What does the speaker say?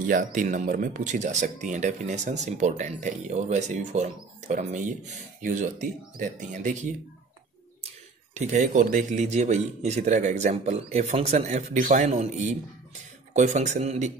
या 3 नंबर में पूछी जा सकती हैं। डेफिनेशंस इंपॉर्टेंट है ये, और वैसे भी थ्योरम में ये यूज होती रहती हैं। देखिए ठीक है, एक और देख लीजिए भाई इसी तरह का example. A function f define on E, कोई फंक्शन।